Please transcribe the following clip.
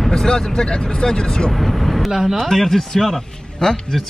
بس لازم تقعد في لوس أنجلوس يوم. لا هناك. غيرت السيارة. ها؟ زيت.